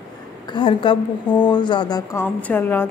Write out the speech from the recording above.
घर का बहुत ज़्यादा काम चल रहा।